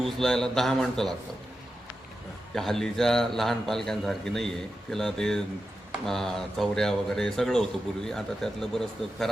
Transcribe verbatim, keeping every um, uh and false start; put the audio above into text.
उचलायला दहा माणसं लागतात. त्या हल्लीच्या लहान पालख्यांसारखी नाही आहे. तिला ते चौऱ्या वगैरे सगळं होतं पूर्वी, आता त्यातलं बरंचसं खराब.